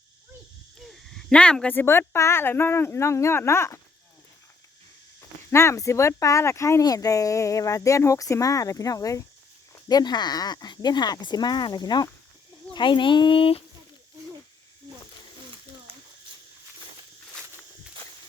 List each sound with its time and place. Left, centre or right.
0.8 s a sound: centre
1.7 s speech: left
5.5 s speech: left
6.8 s speech: left
9.9 s speech: left
12.7 s speech: left